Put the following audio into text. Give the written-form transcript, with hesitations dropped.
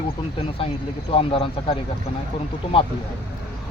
उठून त्यांना सांगितलं की तो आमदारांचा कार्यकर्ता नाही, परंतु तो माफिया आहे.